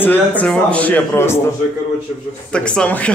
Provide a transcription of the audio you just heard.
Це вообще просто. Вже, короче, вже все. Так само.